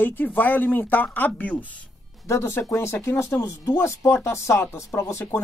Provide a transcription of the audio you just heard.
Que vai alimentar a BIOS. Dando sequência aqui, nós temos duas portas SATAs para você conectar.